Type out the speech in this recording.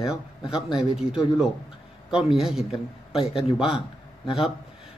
แล้วนะครับ ในเวทีทั่วยุโรปก็มีให้เห็นกันเตะกันอยู่บ้างนะครับ